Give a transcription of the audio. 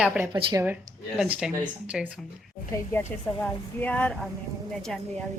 આપણે પછી હવે લંચ ટાઈમ જઈશું. થઈ ગયા છે 11:15 અને હું ને જાનવી આવી.